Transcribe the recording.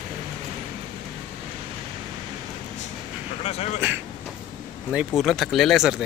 नाही, पूर्ण थकलेलं आहे सर ते.